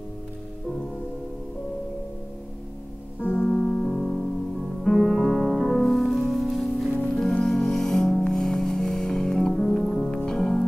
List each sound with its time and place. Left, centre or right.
3.3 s music: centre
7.4 s music: centre